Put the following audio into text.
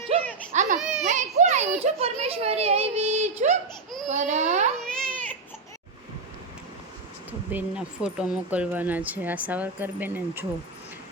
જો આમાં હે કોણ આવ્યું? જો પરમેશ્વરી આવી. જો પરમ. તો બેનના ફોટો મોકલવાના છે. આ સાવરકર બેન જો.